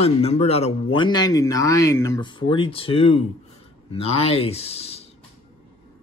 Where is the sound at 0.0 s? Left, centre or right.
Centre.